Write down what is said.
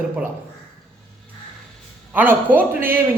திருப்பலாம். ஆனால் கோர்ட்டிலேயே இவங்க.